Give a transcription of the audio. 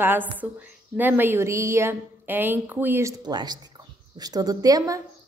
Faço, na maioria, em cuias de plástico. Gostou do tema?